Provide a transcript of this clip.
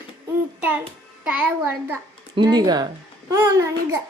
ಹಿಂಗೆ ತಲೆ ಹೊಡೆದ. ನಿನಗ? ಹ್ಞೂ, ನನಗೆ.